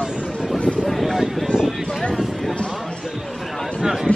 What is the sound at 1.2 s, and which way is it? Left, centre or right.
Speech, centre.